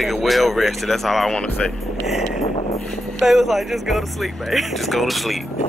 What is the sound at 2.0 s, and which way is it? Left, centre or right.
Speech, centre.